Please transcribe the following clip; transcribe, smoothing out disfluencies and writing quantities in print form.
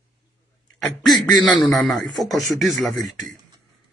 A gbegbe na nu na na, il faut qu'on se dise la vérité.